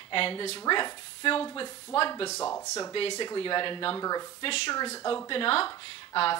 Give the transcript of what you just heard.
And this rift filled with flood basalt. So basically you had a number of fissures open up.